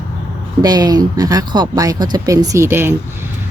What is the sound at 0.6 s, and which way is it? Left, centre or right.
Speech, centre.